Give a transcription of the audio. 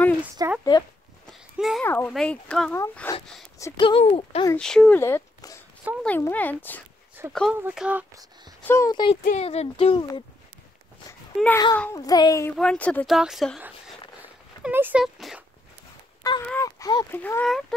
Stabbed it. Now they gone to go and shoot it. So they went to call the cops. So they didn't do it. Now they went to the doctor and they said, I have been hurt.